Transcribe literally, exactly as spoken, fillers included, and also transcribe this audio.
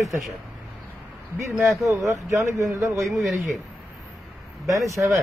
Denktaş'a bir M H P olarak canı gönülden oyumu vereceğim. Beni sever.